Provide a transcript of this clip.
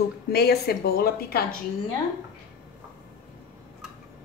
Meia cebola picadinha.